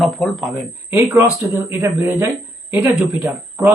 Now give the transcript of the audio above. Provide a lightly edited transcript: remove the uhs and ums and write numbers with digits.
ফল পাবেন। এই ক্রস যদি এটা বেড়ে যায়, এটা জুপিটার ক্রস।